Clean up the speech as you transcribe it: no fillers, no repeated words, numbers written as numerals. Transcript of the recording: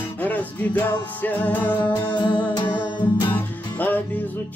разбегался, а без.